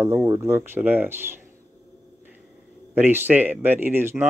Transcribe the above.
Lord looks at us. But he said, but it is not.